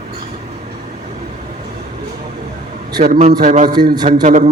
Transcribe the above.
Chairman साहेब असतील, संचालक.